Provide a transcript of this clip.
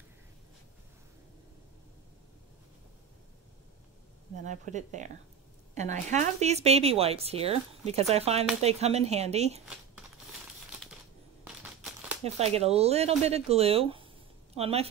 And then I put it there. And I have these baby wipes here because I find that they come in handy if I get a little bit of glue on my